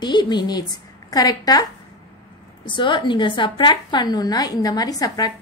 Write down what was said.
Minutes. கரெக்டா? So நீங்கள் subtract பண்ணணுன்னா இந்த மாதிரி சப்ராக்ட்.